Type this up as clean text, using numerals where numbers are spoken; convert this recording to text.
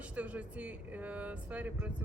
Хочете вже в цій сфері працювати.